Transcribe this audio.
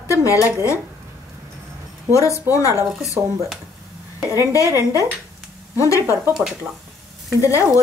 10 மிளகு, 1 ஸ்பூன் அளவுக்கு சோம்பு, ரெண்டே ரெண்டு முந்திரி பருப்பை போட்டுக்கலாம். இதில்